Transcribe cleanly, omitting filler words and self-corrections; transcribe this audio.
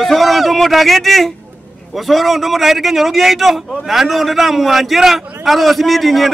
Osoro onde omotageti, Osoro onde omotageti kenyoro giaito, naende onde tamwanchera arosie meeting ende.